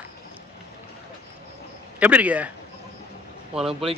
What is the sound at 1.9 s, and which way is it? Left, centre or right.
Speech, centre.